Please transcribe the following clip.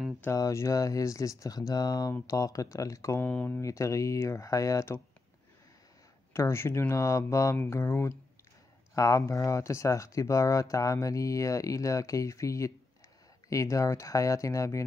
أنت جاهز لاستخدام طاقة الكون لتغيير حياتك؟ ترشدنا بام جروت عبر 9 اختبارات عملية إلى كيفية إدارة حياتنا.